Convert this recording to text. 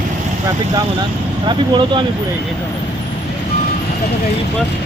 Traffic jam होणार. Traffic वळवतो आम्ही पुढे याच्यामध्ये. आता बघा, ही बस.